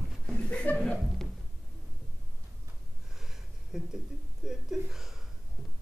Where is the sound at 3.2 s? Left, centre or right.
Centre.